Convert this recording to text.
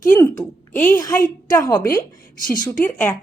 কিন্তু এই হাইটটা হবে শিশুটির 1।